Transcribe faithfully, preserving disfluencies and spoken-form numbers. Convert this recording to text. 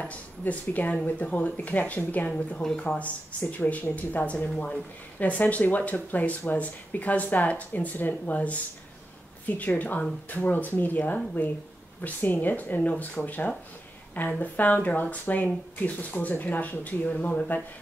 This began with the whole, the connection began with the Holy Cross situation in two thousand and one. And essentially what took place was, because that incident was featured on the world's media, we were seeing it in Nova Scotia, and the founder, I'll explain Peaceful Schools International to you in a moment, but